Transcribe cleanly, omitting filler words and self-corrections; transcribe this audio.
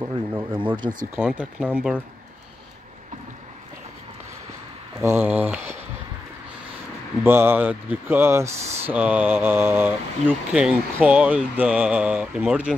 You know, emergency contact number. But because you can call the emergency